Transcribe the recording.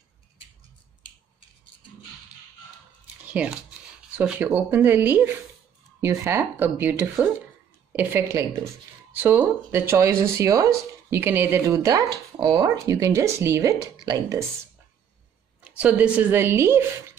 Here. So if you open the leaf, you have a beautiful effect like this. So the choice is yours. You can either do that or you can just leave it like this. So this is the leaf.